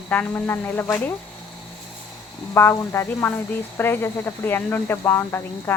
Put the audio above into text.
దాని మీద నిలబడి బాగుంటుంది. మనం ఇది స్ప్రే చేసేటప్పుడు ఎండ ఉంటే బాగుంటుంది ఇంకా.